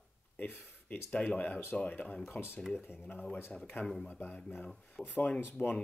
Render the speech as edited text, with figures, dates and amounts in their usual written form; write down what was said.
If it's daylight outside, I am constantly looking, and I always have a camera in my bag now. Find one.